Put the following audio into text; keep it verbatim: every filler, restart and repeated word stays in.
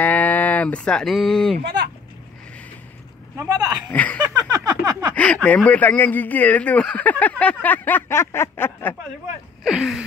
Besar ni. Nampak tak? Nampak tak? Member tangan gigil tu. Tak nampak saya buat.